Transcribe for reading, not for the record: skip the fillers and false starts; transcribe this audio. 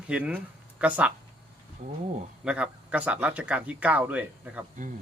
เห็นกษัตริย์ โอ้ นะครับ กษัตริย์รัชกาลที่ 9 ด้วยนะครับ อืม